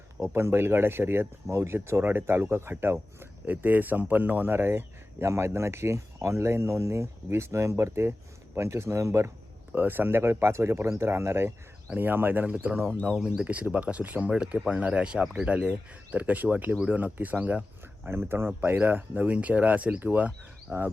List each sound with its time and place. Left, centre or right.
0.2 s speech: right
3.4 s speech: right
5.3 s speech: right
9.7 s speech: right
11.9 s speech: right
18.1 s speech: right